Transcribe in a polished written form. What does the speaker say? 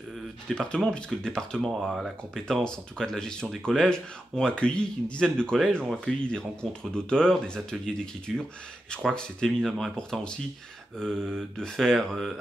Du département, puisque le département a la compétence, en tout cas de la gestion des collèges, ont accueilli, une dizaine de collèges ont accueilli des rencontres d'auteurs, des ateliers d'écriture. Et je crois que c'est éminemment important aussi de faire